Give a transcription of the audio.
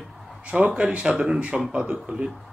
সহকারী সাধারণ সম্পাদক হলেন।